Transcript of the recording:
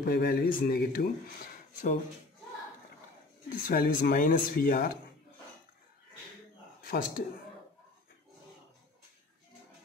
Pi value is negative, so this value is minus VR. First.